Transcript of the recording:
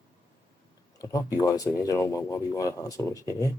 နော်ပြီးသွားဆိုရင်ကျွန်တော်တို့မှာ1 ပြီးသွားတာဆိုလို့ရှိရင်။